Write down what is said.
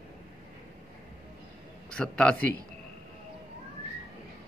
87।